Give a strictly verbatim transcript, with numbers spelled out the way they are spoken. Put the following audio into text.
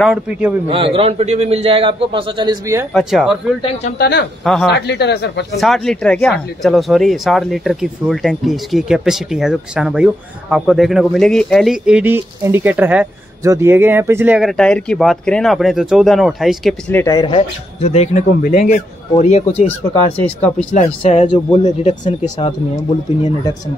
Ground P T O भी मिल जाएगा। हाँ, ground P T O भी मिल जाएगा आपको, पाँच सौ चालीस भी है। अच्छा। और फ्यूल टैंक क्षमता ना हाँ हाँ साठ लीटर है सर, पचपन साठ लीटर है क्या? चलो सॉरी, साठ लीटर की फ्यूल टैंक की इसकी कैपेसिटी है जो किसान भाइयों आपको देखने को मिलेगी। L E D indicator है जो दिए गए हैं। पिछले अगर टायर की बात करें ना अपने तो चौदह नौ अट्ठाईस के पिछले टायर है जो देखने को मिलेंगे। और ये कुछ इस प्रकार से इसका पिछला हिस्सा है जो बुल रिडक्शन के साथ में है, bull pinion reduction.